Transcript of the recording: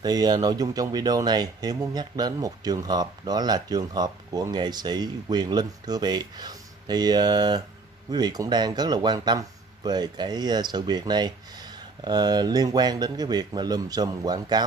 Thì nội dung trong video này Hiếu muốn nhắc đến một trường hợp, đó là trường hợp của nghệ sĩ Quyền Linh, thưa quý vị. Thì quý vị cũng đang rất là quan tâm về cái sự việc này, liên quan đến cái việc mà lùm xùm quảng cáo.